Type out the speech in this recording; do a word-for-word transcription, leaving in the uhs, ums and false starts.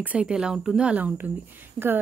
అయితే ఎలా ఉంటుందో అలా ఉంటుంది. ఇంకా.